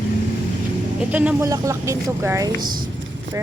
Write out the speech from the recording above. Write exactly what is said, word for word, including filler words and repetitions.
Ito na mulaklak din to, guys.